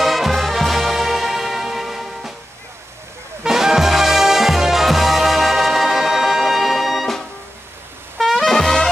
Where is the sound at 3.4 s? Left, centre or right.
Centre.